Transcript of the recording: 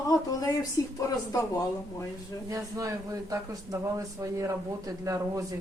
Багато, але я всіх пороздавала майже. Я знаю, ви також давали свої роботи для розіграшу.